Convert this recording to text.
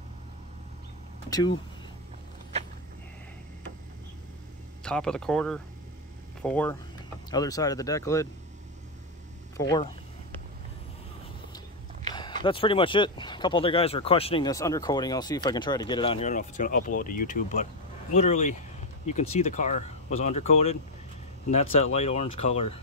2. Top of the quarter, 4. Other side of the deck lid, 4. That's pretty much it. A couple other guys were questioning this undercoating. I'll see if I can try to get it on here. I don't know if it's going to upload to YouTube, but literally you can see the car was undercoated, and that's that light orange color.